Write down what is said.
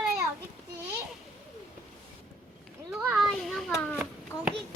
왜 여기 있지? 일로 와, 인형아. 거기.